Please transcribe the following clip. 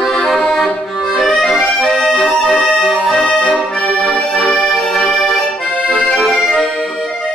(no speech)